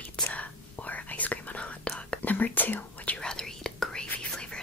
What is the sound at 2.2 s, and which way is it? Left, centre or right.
Whispering, left.